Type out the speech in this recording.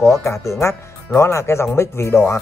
Có cả tự ngắt. Nó là cái dòng mic vì đỏ.